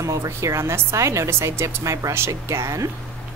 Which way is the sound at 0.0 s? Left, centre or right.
Right.